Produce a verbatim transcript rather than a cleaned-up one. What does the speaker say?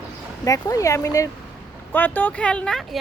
দেখো ইয়ামিনের কত খেলনা।